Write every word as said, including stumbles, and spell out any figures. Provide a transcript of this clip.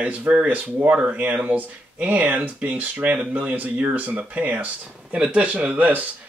Various water animals, and being stranded millions of years in the past. In addition to this,